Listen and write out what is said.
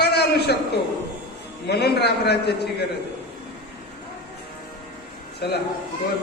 आणू शकतो, म्हणून रामराज्याची गरज आहे. चला.